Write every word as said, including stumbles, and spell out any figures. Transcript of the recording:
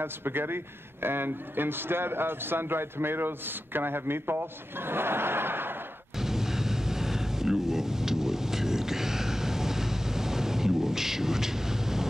Have spaghetti? And instead of sun-dried tomatoes, can I have meatballs? You won't do it, pig. You won't shoot.